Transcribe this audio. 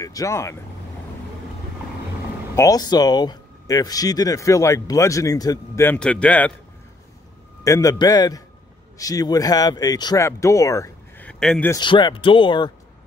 John. Also, if she didn't feel like bludgeoning them to death, in the bed, she would have a trap door, and this trap door